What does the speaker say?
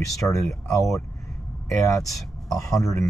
We started out at 100.